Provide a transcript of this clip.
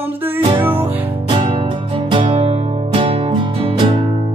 To you.